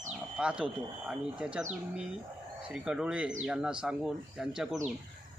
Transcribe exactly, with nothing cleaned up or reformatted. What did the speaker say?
पाहत होतो आणि त्याच्यातून मी श्री कडोळे यांना सांगून त्यांच्याकडून.